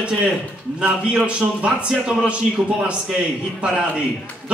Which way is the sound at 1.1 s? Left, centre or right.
Right.